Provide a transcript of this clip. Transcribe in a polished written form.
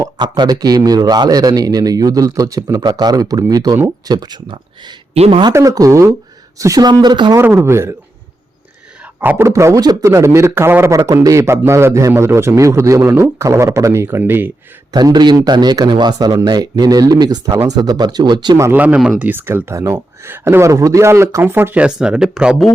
అక్కడికి మీరు రాలేరని నేను యూదులతో చెప్పిన ప్రకారం ఇప్పుడు మీతోనూ చెప్పుచున్నాను. ఈ మాటలకు శిష్యులందరూ కలవరపడిపోయారు. అప్పుడు ప్రభు చెప్తున్నాడు, మీరు కలవరపడకండి. 14 అధ్యాయం మొదటి వచనం, మీ హృదయములను కలవరపడనీయకండి. తండ్రి ఇంట అనేక నివాసాలు ఉన్నాయి, నేను వెళ్ళి మీకు స్థలం సిద్ధపరిచి వచ్చి మరలా మిమ్మల్ని తీసుకెళ్తాను అని వారి హృదయాలను కంఫర్ట్ చేస్తున్నారు. అంటే ప్రభు.